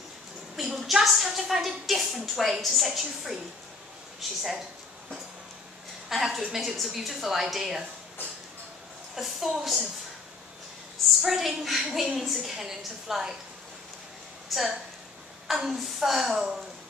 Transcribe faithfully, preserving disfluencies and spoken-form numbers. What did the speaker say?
We will just have to find a different way to set you free, she said. I have to admit it was a beautiful idea. The thought of spreading my wings again into flight, to unfurl.